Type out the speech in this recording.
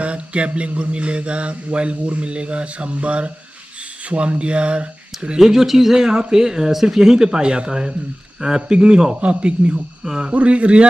Cap लंगूर मिलेगा, wild boar मिलेगा, सांबर, स्वाम डियर। एक जो चीज़ है यहाँ पे सिर्फ यहीं पे पाया जाता है, पिग्मी हॉक। हाँ, पिग्मी हॉक। वो रियर।